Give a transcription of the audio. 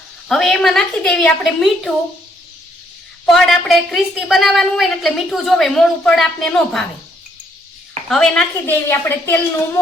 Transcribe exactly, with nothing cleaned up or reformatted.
હવે એમાં નાખી દેવી આપણે મીઠું. પડ આપણે ક્રિસ્પી બનાવવાનું હોય ને એટલે મીઠું જોવે, મોળું પડ આપને ન ભાવે. હવે નાખી દેવી આપણે તેલનું.